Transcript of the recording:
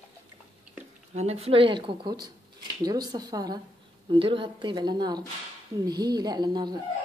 غنقفلوا عليها الكوكوت، نديروا الصفاره ونديروها تطيب على نار مهيله، على نار.